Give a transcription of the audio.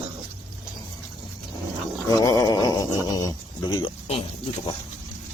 Oo. Dali ka. Dito ka.